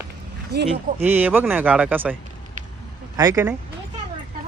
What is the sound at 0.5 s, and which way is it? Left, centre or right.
Speech, right.